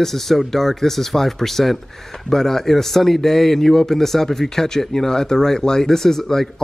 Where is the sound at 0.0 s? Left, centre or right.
Centre.